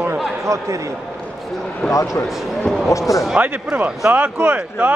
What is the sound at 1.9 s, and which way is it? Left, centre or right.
Speech, left.